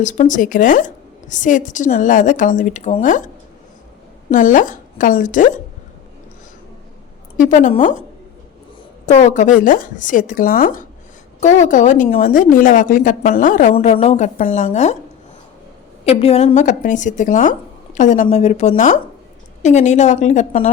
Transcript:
Spoon சேர்க்குறேன். சேர்த்துட்டு நல்லா அதை கலந்து விட்டுக்கோங்க. நல்லா கலந்துட்டு இப்போ நம்ம கோவக்காவை இதில் சேர்த்துக்கலாம். கோவக்காவை நீங்கள் வந்து நீல வாக்குலையும் கட் பண்ணலாம், ரவுண்ட் ரவுண்டாகவும் கட் பண்ணலாங்க. எப்படி வேணால் நம்ம கட் பண்ணி சேர்த்துக்கலாம், அது நம்ம விருப்பம்தான். நீங்கள் நீல வாக்குலையும் கட் பண்ணாலும்.